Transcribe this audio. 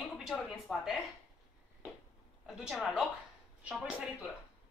Cu piciorul din spate, îl ducem la loc și apoi săritură.